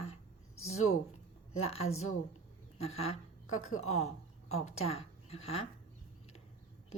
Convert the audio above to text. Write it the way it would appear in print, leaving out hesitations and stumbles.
לעזוב นะคะ ก็คือออก ออกจากนะคะ